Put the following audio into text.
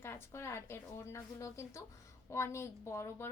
কাজ করা। আর এর ওড়নাগুলো কিন্তু অনেক বড় বড়।